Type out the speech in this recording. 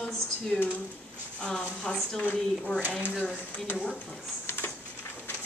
To hostility or anger in your workplace.